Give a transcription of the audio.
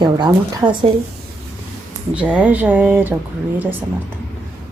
केवढा मोठा असेल. जय जय रघुवीर समर्थ.